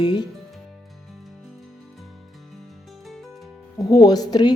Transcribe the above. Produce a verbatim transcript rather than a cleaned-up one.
Гострий.